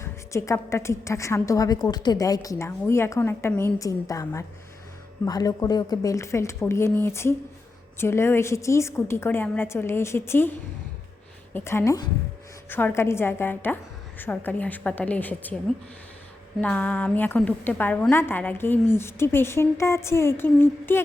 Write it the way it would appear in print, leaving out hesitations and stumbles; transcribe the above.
Check আপটা ঠিকঠাক শান্তভাবে করতে দেয় কি না, ওই এখন একটা মেন চিন্তা আমার। ভালো করে ওকে বেল্ট ফেল্ট পরিয়ে নিয়েছি, চলেও এসেছি, স্কুটি করে আমরা চলে এসেছি। এখানে সরকারি জায়গা, এটা সরকারি হাসপাতালে এসেছি আমি। না, আমি এখন ঢুকতে পারবো না, তার আগে এই মিষ্টি পেশেন্টটা আছে, কি মিষ্টি।